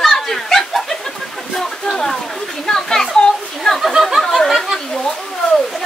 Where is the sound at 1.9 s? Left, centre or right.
Centre.